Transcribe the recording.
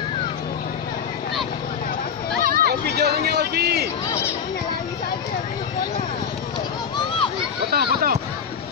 Ofi jauh sangat, Ofi. Potong, potong.